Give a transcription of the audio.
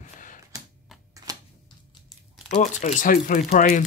But let's hopefully pray and